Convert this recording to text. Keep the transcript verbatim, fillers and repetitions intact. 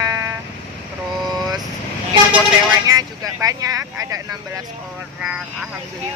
Terus info sewanya juga banyak, ada enam belas orang. Alhamdulillah.